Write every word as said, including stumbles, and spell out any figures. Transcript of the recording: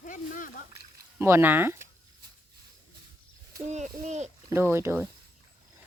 บ่นะ นี่นี่ โดยโดย